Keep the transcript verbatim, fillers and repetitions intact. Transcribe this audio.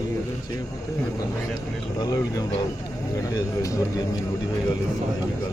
చేయకపోతే కడాల్లో వీళ్ళకి ఏం రాదు, ఎందుకంటే అసలు ఇంతవరకు ఏమీ నోటిఫై కాలేదు, ఏమీ కాలేదు.